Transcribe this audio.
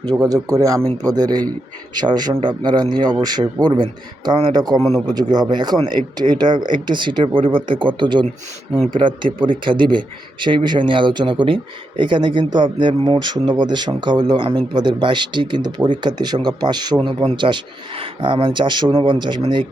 যোগাযোগ করে আমিন পদের এই সাজেশনটা আপনারা নিয়ে অবশ্যই পড়বেন, কারণ এটা কমন উপযোগী হবে। এখন একটি সিটের পরিবর্তে কতজন প্রার্থী পরীক্ষা দিবে সেই বিষয় নিয়ে আলোচনা করি। এখানে কিন্তু আপনার মোট শূন্য পদের সংখ্যা হলো আমিন পদের 22টি, কিন্তু পরীক্ষার্থীর সংখ্যা 549, মানে 449, মানে।